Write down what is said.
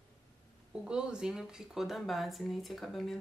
O glowzinho que ficou da base nesse acabamento.